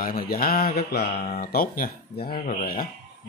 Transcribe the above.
Mà giá rất là tốt nha, giá rất là rẻ.